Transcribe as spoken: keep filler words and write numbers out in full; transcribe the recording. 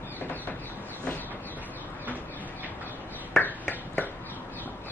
(no speech)